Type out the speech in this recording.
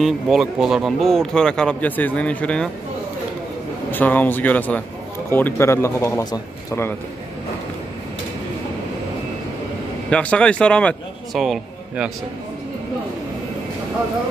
Baliq bozoridan to'g'ri to'ra qarab kelsangizlar, shurani o'sha og'amizni ko'rasizlar. Qo'rib beradilar, xudo xolasa. Chiroyli. Yaxshi aka, ishlar omad. Sog' bo'ling. Yaxshi.